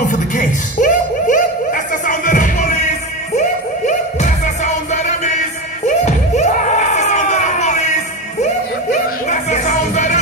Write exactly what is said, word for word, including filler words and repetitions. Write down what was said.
For the case. That's the sound of the police. That's the sound of the beast. That's the sound of the police. That's the sound of the